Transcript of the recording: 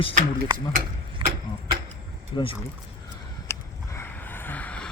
보이실지 모르겠지만 이런 식으로.